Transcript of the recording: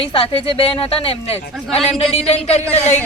સાથે જે બેન હતા ને એમને જ, અને એમને ડિટેન કરીને લઈ.